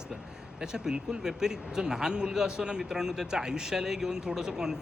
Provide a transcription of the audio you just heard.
त्याच्या बिलकुल विपरीत जो लहान मुलगा असतो ना मित्रांनो, त्याचं आयुष्याला घेऊन थोडंसं.